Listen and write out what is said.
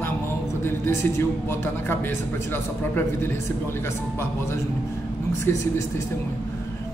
Na mão, quando ele decidiu botar na cabeça para tirar sua própria vida, ele recebeu uma ligação do Barbosa Júnior. Nunca esqueci desse testemunho.